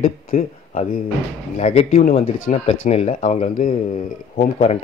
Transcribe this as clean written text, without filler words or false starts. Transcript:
எடுத்து அது நெகட்டிவ்னு வந்துடுச்சுன்னா பிரச்சனை இல்லை, அவங்க வந்து ஹோம் குவாரண்டைன்.